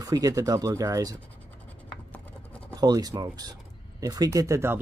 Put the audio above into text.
If we get the doubler, guys, holy smokes. If we get the doubler.